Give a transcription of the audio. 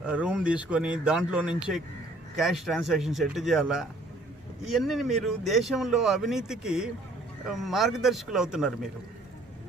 Room తీసుకొని దాంట్లో నుంచే cash transactions set చేయాలా? ఇవన్నీ మీరు దేశంలో అవినీతికి మార్గదర్శకులు అవుతున్నారు మీరు.